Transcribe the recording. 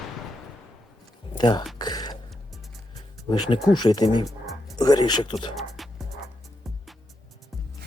Так. Ви ж не кушаєте мій горішек тут.